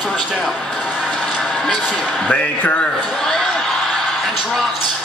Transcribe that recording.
First down. Mayfield. Baker. And dropped.